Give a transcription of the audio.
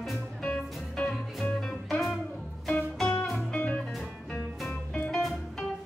(no speech)